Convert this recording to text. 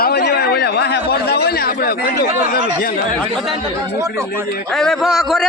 આવા જેવા ઓલા વાહે પડદા હોય ને, આપણે બધું પડદાનું ધ્યાન રાખવું. એ વૈભવ, આખો રે.